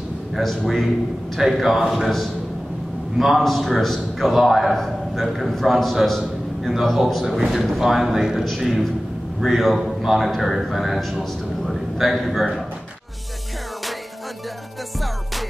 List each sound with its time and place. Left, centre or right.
0.4 s a man's voice: centre